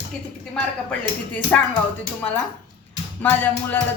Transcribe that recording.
किती किती मार्क पडले तिथे सांगावं ते तुम्हाला. माझ्या मुलाला.